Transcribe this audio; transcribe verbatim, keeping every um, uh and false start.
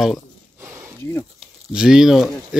Džino. Džino.